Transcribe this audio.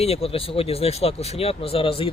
Котра сьогодні знайшла кошенят. Ми зараз.